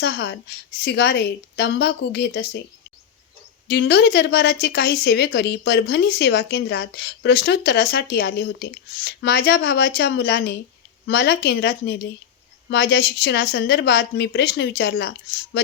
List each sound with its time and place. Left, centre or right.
0.0 s speech: left
3.7 s speech: left
15.5 s a sound: left